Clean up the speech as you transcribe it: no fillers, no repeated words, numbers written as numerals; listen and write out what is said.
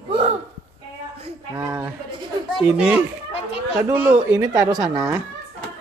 Nah, ini tar dulu, ini taruh sana.